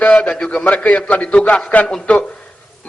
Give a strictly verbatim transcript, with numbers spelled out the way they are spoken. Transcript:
Dan juga mereka yang telah ditugaskan untuk.